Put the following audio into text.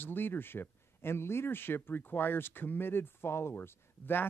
Leadership, and leadership requires committed followers. That's